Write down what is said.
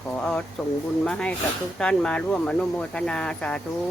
ขอเอาส่งบุญมาให้กับทุกท่านมาร่วมอนุโมทนาสาธุ